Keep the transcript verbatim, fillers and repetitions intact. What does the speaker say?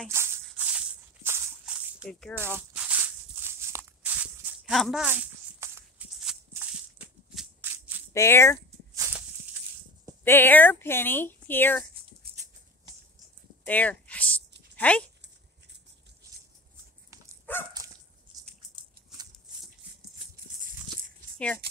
Good girl. Come by. There. There, Penny. Here. There. Hey. Here.